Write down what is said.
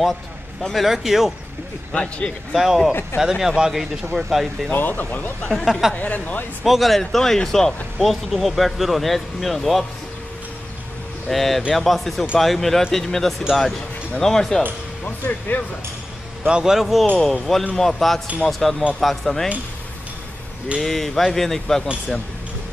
Moto. Tá melhor que eu. Vai, chega. Sai, ó, sai da minha vaga aí, deixa eu voltar aí, não tem não? Volta, pode voltar. Já era, é nóis. Bom, galera, então é isso, ó. Posto do Roberto Veronese aqui em Mirandópolis. É, vem abastecer o carro aí, o melhor atendimento da cidade. Não é não, Marcelo? Com certeza. Então agora eu vou ali no Mototáxi, filmar os caras do Mototáxi também. E vai vendo aí o que vai acontecendo.